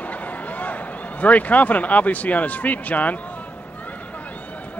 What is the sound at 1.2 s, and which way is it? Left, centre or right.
Speech, left.